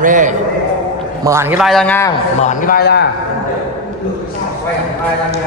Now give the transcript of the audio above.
Đi. Mở hẳn cái vai ra ngang, mở hẳn cái vai ra. Quay hẳn cái vai ra như.